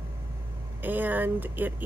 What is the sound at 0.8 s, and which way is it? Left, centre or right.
Speech, centre.